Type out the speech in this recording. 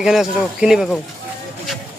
এখানে আছে সব, কি নিবে কও?